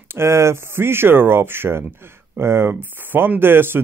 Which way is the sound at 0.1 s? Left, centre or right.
Right.